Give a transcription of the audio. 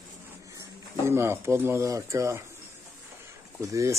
Ima podmladaka kod.